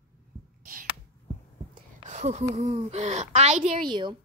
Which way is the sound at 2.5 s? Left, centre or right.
Right.